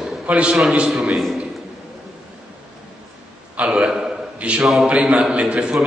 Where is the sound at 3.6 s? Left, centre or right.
Centre.